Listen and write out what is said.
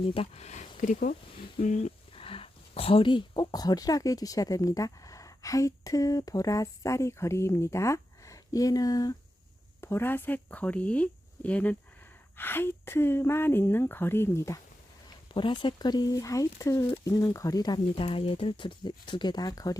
그리고 거리, 꼭 거리라고 해주셔야 됩니다. 하이트 보라싸리 거리입니다. 얘는 보라색 거리, 얘는 하이트만 있는 거리입니다. 보라색 거리, 하이트 있는 거리랍니다. 얘들 두 개 다 거리.